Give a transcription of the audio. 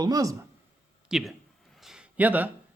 Olmaz mı? Gibi. Ya da